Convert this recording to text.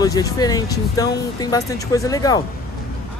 Diferente, então tem bastante coisa legal.